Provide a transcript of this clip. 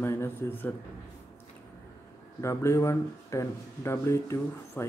Minus Z. W1 10, W2 5.